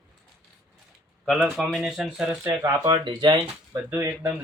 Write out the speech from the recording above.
Colour combination સરસ છે, કાપડ, ડિઝાઇન બધું એકદમ.